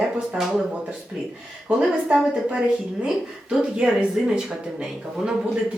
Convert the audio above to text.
Поставили water split. Коли ви ставите перехідник, тут є резиночка тоненька, воно буде.